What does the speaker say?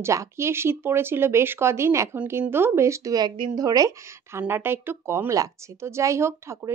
জাঁকিয়ে শীত পড়েছিল বেশ কদিন, এখন কিন্তু বেশ দু একদিন ধরে ঠান্ডাটা একটু কম লাগছে। তো যাই হোক, ঠাকুরের।